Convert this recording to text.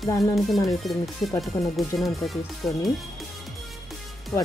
దానిలోనికి మనం ఇప్పుడు మిక్సీ పట్టుకున్న గుజ్జునంతా తీసుకొని.